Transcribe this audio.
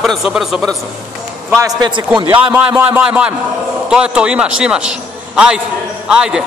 Brzo, brzo, brzo. 25 sekundi. Ajmo, ajmo, ajmo, ajmo, ajmo. To je to, imaš, imaš. Ajde, ajde.